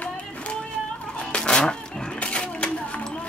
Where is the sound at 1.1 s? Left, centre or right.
Left.